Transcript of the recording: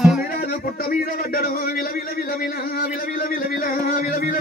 మునిరాజు పుట్ట మీద పడ్డడు. విల విల విల విల విల విల విల విల విల విల.